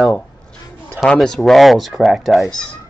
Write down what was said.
Thomas Rawls cracked ice.